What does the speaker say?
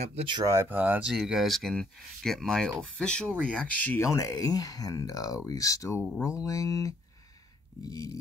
Up the tripod so you guys can get my official reaction. And are we still rolling?